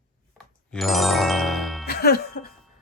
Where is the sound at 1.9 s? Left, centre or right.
Left.